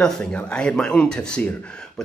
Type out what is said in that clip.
Nothing. I had my own tafsir. But